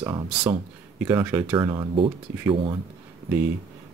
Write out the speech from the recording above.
sound. You can actually turn on both if you want the